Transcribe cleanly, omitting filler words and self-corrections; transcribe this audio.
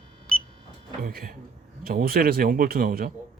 이렇게. 자, 5셀에서 0V 나오죠.